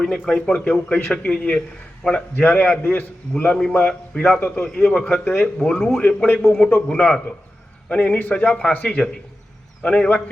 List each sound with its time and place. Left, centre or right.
0.3 s speech: centre
0.6 s a man's voice: left